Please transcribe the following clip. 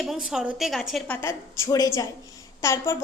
এবং শরতে গাছের পাতা ঝরে যায়। তারপর।